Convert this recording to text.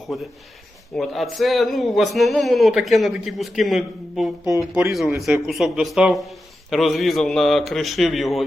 Ходить. От, а це, ну, в основному воно таке на такі куски ми порізали. Це кусок достав, розрізав, накришив його.